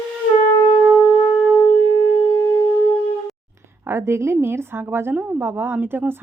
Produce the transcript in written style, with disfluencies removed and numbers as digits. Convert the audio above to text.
আর দেখলে মেয়ের শাঁখ বাজানো, বাবা আমি তো এখন।